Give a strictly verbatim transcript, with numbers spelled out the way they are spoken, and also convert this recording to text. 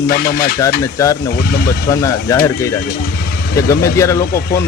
નામામાં ચાર ને ચાર ને વોર્ડ નંબર છ ના જાહેર કર્યા છે કે ગમે ત્યારે લોકો ફોન.